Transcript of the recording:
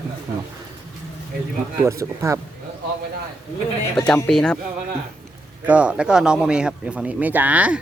ตรวจสุขภาพ ประจำปีนะครับ ก็แล้วก็น้องโมเมครับอยู่ฝั่งนี้เมจ๋า